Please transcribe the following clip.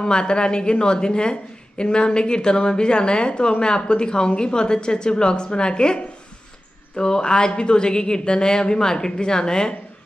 माता रानी के 9 दिन हैं, इनमें हमने कीर्तनों में भी जाना है, तो मैं आपको दिखाऊंगी बहुत अच्छे अच्छे ब्लॉग्स बना के। तो आज भी 2 जगह कीर्तन है, अभी मार्केट भी जाना है।